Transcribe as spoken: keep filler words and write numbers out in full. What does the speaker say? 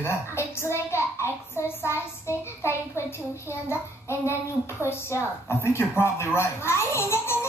It's like an exercise thing that you put two hands up and then you push up. I think you're probably right.